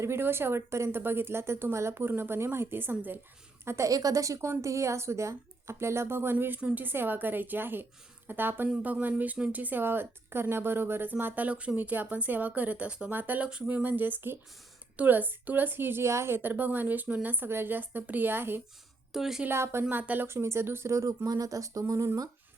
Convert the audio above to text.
Video शेवटपर्यंत बघितला तर तुम्हाला पूर्णपणे माहिती समजेल. आता एकादशी कोणतीही असू द्या, आपल्याला भगवान विष्णूंची सेवा करायची आहे. आता आपण भगवान विष्णूंची सेवा करण्याबरोबरच माता लक्ष्मीची आपण सेवा करत असतो. माता लक्ष्मी म्हणजेच की तुळस. तुळस ही जी आहे तर भगवान विष्णूंना सगळ्यात जास्त प्रिय आहे. तुळशीला आपण माता लक्ष्मीचं दुसरं रूप म्हणत असतो, म्हणून मग.